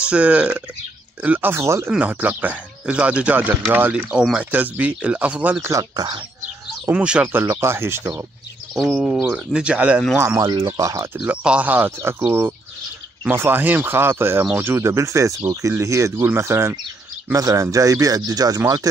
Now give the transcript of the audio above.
الأفضل انه تلقحه، إذا دجاجك غالي أو معتز به الأفضل تلقحه، ومو شرط اللقاح يشتغل. ونجي على أنواع مال اللقاحات. اللقاحات اكو مفاهيم خاطئة موجودة بالفيسبوك اللي هي تقول مثلا جاي يبيع الدجاج مالته.